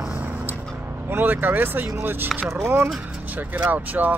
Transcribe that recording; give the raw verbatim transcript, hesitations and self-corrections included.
Uno de cabeza y uno de chicharrón. Check it out, y'all.